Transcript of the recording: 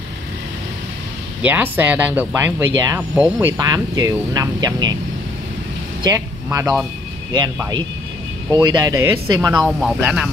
Giá xe đang được bán với giá 48.500.000. Trek Madone Gen 7, cùi đề đĩa Shimano 105.